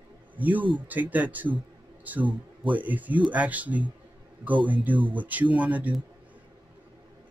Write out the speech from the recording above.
You take that to what if you actually go and do what you want to do.